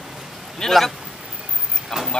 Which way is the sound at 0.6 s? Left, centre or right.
Left.